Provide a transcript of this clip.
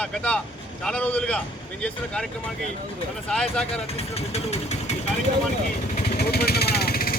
గత చాలా రోజులుగా మేము చేస్తున్న కార్యక్రమానికి తన సహాయ సహకారం అందిస్తున్న పెద్దలు, ఈ కార్యక్రమానికి తోడ్పడిన మన.